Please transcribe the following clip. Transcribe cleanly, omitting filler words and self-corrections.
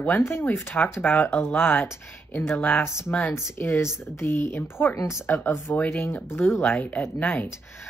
One thing we've talked about a lot in the last months is the importance of avoiding blue light at night.